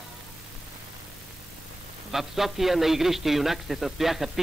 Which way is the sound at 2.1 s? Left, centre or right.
Centre.